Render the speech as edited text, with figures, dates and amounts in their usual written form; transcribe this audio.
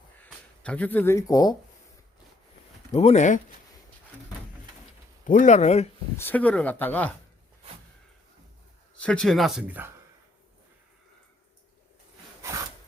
장축대도 있고, 요번에 보일러를 새 거를 갖다가 설치해 놨습니다.